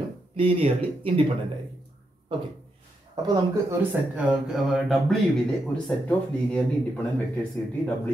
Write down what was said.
Linearly independent ആയിരിക്കും. Okay, അപ്പോൾ നമുക്ക് ഒരു സെറ്റ് ഡബ്ല്യുവിലെ ഒരു set of linearly independent vectors കിട്ടി. ഡബ്ല്യു.